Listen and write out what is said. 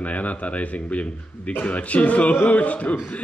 Na Janata Racing budem diktovať číslo účtu.